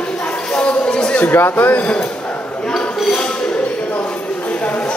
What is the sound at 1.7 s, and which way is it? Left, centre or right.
Speech, left.